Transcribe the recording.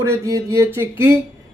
করে দিয়ে দিয়েছে কি?